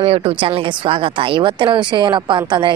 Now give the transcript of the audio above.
YouTube ಚಾನಲ್ಗೆ ಸ್ವಾಗತ. ಇವತ್ತಿನ ವಿಷಯ ಏನಪ್ಪಾ ಅಂತಂದರೆ,